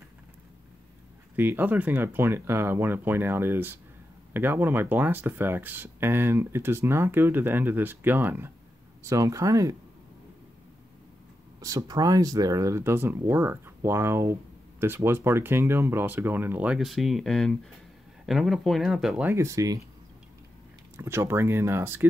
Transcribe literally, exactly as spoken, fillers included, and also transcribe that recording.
The other thing I point, uh, want to point out is I got one of my blast effects and it does not go to the end of this gun. So I'm kind of surprised there that it doesn't work while this was part of Kingdom, but also going into Legacy. And, and I'm gonna point out that Legacy, which I'll bring in uh, Skid